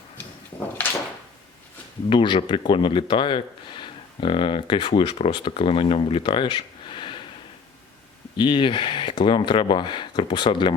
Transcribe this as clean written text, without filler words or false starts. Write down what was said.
Дуже прикольно літає. Кайфуєш просто, коли на ньому літаєш. І коли вам треба корпуса для